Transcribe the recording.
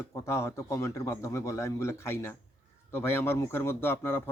কথা হয়তো কমেন্টের মাধ্যমে বলে আমি বলে খাই না। তো ভাই আমার মুখের মধ্যে আপনারা।